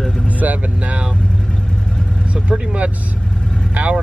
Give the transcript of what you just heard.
7 now. So pretty much hour.